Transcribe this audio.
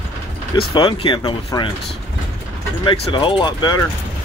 It's fun camping with friends. It makes it a whole lot better.